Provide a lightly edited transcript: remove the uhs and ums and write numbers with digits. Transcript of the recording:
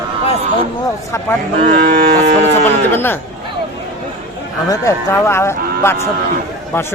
55, 56। 55, 56 দেবেন না? আমাদের 62।